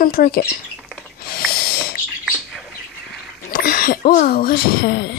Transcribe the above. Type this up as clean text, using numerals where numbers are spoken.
Break it. Whoa, what?